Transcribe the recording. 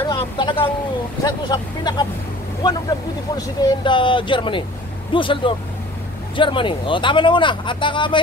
Ano, talagang isa ito sa pinaka one of the beautiful city in the Germany. Dusseldorf, Germany. O, tama na muna. At